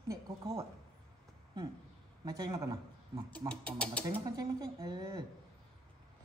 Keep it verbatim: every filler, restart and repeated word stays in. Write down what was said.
នេះកូកូមកចេញមកកូនមកមកមកមកចេញមកកូនចេញមកចេញអឺ។